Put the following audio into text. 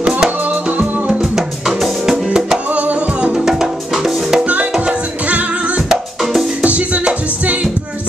Oh, oh, oh. My cousin Carolyn, she's an interesting person.